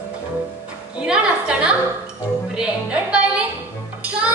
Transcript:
गिराण आसतना प्रेग्नंट बायलेन.